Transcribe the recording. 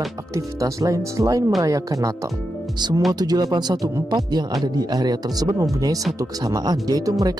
Aktivitas lain selain merayakan Natal. Semua 7814 yang ada di area tersebut mempunyai satu kesamaan, yaitu mereka